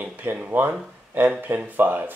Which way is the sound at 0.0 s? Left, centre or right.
Right.